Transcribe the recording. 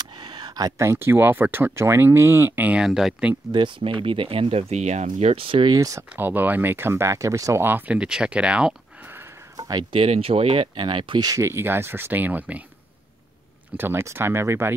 I thank you all for joining me, and I think this may be the end of the yurt series, although I may come back every so often to check it out. I did enjoy it, and I appreciate you guys for staying with me. Until next time, everybody.